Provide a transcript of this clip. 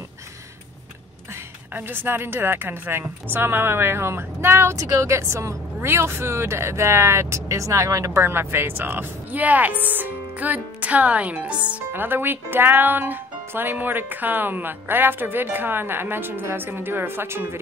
I'm just not into that kind of thing. So I'm on my way home now to go get some real food that is not going to burn my face off. Yes, good times. Another week down, plenty more to come. Right after VidCon, I mentioned that I was going to do a reflection video.